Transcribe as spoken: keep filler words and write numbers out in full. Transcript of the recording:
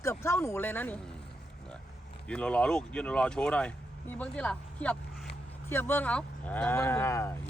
เกือบเท่าหนูเลยนะนี่ อืมยืนรอๆลูกยืนรอๆโชว์หน่อย นี่เบิ้งที่ล่ะเทียบ เทียบเบิ้งเอา อ่า